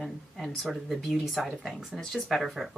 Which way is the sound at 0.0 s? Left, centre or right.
Centre.